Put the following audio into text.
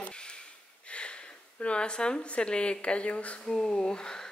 Bueno, a Sam se le cayó su...